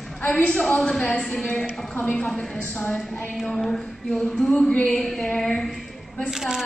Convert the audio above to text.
I wish you all the best in your upcoming competition. I know you'll do great there. Basta.